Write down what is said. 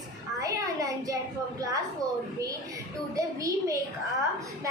I Anand Jain from class 4B. Today we make a